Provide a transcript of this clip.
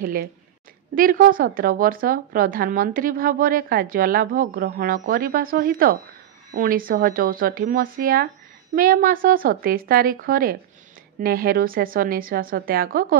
ଥିଲେ। ଦୀର୍ଘ 17 ବର୍ଷ ପ୍ରଧାନମନ୍ତ୍ରୀ ଭାବରେ କାର୍ଯ୍ୟଲାଭ ଗ୍ରହଣ କରିବା ସହିତ 1964 ମସିହା ମେ ମାସ 27 ତାରିଖରେ ନେହେରୁ ଶେଷ ନିଶ୍ୱାସ ତ୍ୟାଗ।